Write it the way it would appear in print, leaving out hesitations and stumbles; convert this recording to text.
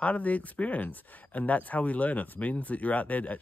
Part of the experience. And that's how we learn. It means that you're out there.